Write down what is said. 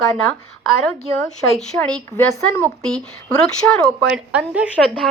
आरोग्य, शैक्षणिक, व्यसनमुक्ती, वृक्षारोपण, अंधश्रद्धा.